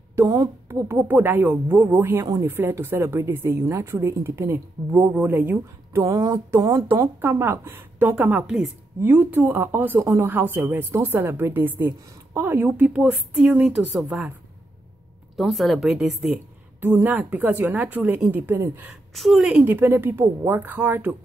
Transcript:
Don't put that your row hand on the flag to celebrate this day. You're not truly independent. Row like you. Don't come out. Don't come out, please. You two are also under house arrest. Don't celebrate this day. All you people stealing to survive. Don't celebrate this day. Do not, because you're not truly independent. Truly independent people work hard to